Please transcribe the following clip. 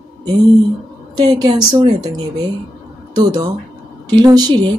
အင်းတဲကန်ဆိုးတဲ့တငယ်ပဲ။သို့တော့ဒီလိုရှိတယ်။